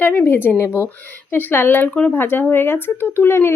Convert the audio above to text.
আমি ভেজে নেব। বেশ লাল লাল করে ভাজা হয়ে গেছে, তো তুলে নিলাম।